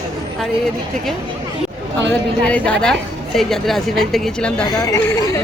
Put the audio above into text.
আর এই এদিক থেকে আমাদের বিল্ডিংয়ের এই দাদা, সেই যাদের আশীর্বাদ দিতে গিয়েছিলাম দাদা।